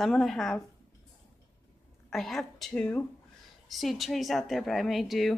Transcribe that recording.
I have two seed trays out there, but I may do